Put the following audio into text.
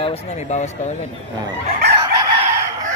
Bawas na, may bawas pa ulit. Ah.